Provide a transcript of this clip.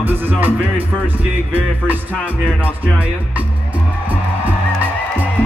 This is our very first gig, very first time here in Australia.